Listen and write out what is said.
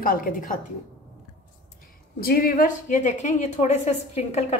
निकाल के दिखाती हूँ। जी व्यूअर्स, ये देखें, ये थोड़े से स्प्रिंकल कर।